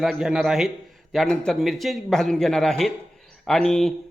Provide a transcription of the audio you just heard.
घेणार आहेत. त्यानंतर मिरची भाजून घेणार आहेत आणि.